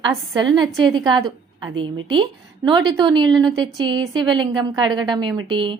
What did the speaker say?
అస్సలు నచ్చేది కాదు. అదేమిటి, నోటితో నీళ్లను తెచ్చి శివలింగం కడగడం ఏమిటి?